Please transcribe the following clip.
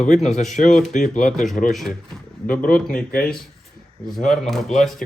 Видно, за що ти платиш гроші. Добротний кейс з гарного пластику.